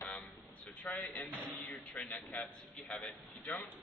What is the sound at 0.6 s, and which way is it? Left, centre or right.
A man's voice, centre.